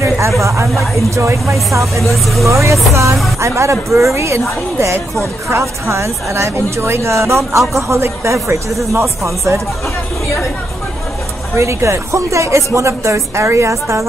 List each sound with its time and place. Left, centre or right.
0.4 s speech: right
2.0 s speech: centre
2.4 s speech: right
11.5 s speech: right